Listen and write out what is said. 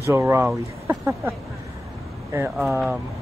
Joe Raleigh. And